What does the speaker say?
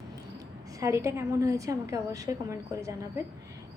শাড়িটা কেমন হয়েছে আমাকে অবশ্যই কমেন্ট করে জানাবেন।